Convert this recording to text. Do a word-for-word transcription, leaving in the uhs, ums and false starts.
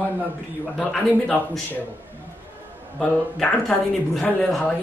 Bal ani mid aa kuu sheego, bal gacantaada inay burhaan leedaha laga.